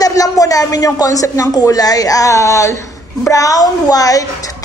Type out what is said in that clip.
Lang po namin yung concept ng kulay. Brown, white,